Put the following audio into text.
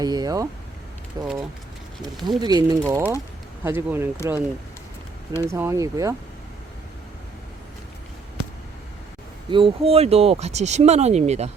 아이예요. 또 이렇게 한두 개 있는 거 가지고 오는 그런 상황이고요. 요 호월도 같이 10만원입니다.